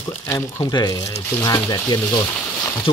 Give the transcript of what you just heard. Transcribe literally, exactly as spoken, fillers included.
Em cũng không thể dùng hàng rẻ tiền được rồi. Nói chung.